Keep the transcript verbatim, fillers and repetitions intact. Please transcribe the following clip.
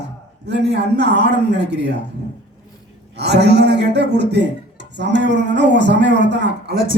இல்ல நீ அண்ணன் ஆடணும்னு நினைக்கிறியா? சந்தனம் கேட்டா கொடுத்தேன். சமயபுரம் உன் சமயபுரத்தை நான் அழைச்சி.